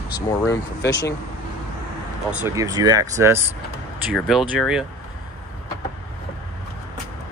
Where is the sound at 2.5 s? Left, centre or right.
Centre.